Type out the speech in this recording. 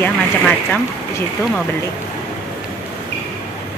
Ya, macam-macam di situ mau beli.